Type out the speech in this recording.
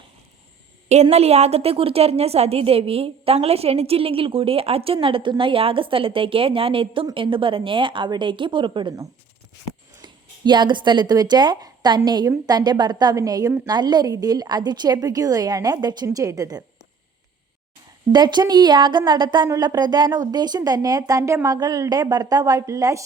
എന്നാൽ യാഗത്തെക്കുറിച്ചറിഞ്ഞ സതീദേവി തങ്ങളെ ക്ഷണിച്ചില്ലെങ്കിൽ കൂടി അച്ഛൻ നടത്തുന്ന യാഗസ്ഥലത്തേക്ക് ഞാൻ എത്തും എന്ന് പറഞ്ഞ് അവിടേക്ക് പുറപ്പെടുന്നു. യാഗസ്ഥലത്ത് വെച്ച് തന്നെയും തന്റെ ഭർത്താവിനെയും നല്ല രീതിയിൽ അധിക്ഷേപിക്കുകയാണ് ദക്ഷൻ ചെയ്തത്. ദക്ഷൻ ഈ യാഗം നടത്താനുള്ള പ്രധാന ഉദ്ദേശം തന്നെ തന്റെ മകളുടെ ഭർത്താവായിട്ടുള്ള